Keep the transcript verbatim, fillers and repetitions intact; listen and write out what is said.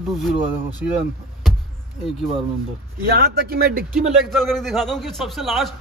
To zero है, देखो सीधा एक ही बार में अंदर। यहाँ तक कि मैं डिक्की में लेकर चल कर दिखाता हूँ कि सबसे लास्ट।